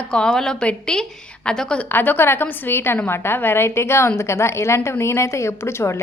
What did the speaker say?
కోవలో పెట్టి అదొక రకం స్వీట్ అనమాట. వెరైటీగా ఉంది కదా, ఇలాంటివి నేనైతే ఎప్పుడు చూడలేదు.